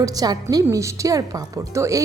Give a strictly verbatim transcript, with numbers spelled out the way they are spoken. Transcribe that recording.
চাটনি, মিষ্টি আর পাঁপড়। তো এই।